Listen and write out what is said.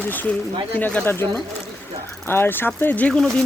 কেনাকাটার জন্য। আর সপ্তাহে যে কোনো দিন।